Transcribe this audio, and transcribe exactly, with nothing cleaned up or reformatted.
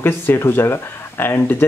Set हो जाएगा। And.